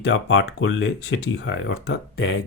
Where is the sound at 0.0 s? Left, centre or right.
Left.